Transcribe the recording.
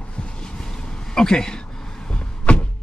Okay.